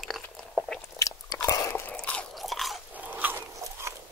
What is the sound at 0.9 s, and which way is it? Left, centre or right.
Biting, left.